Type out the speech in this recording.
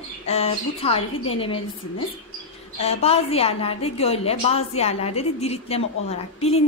Bu tarifi denemelisiniz. Bazı yerlerde gölle, bazı yerlerde de diritleme olarak bilinir.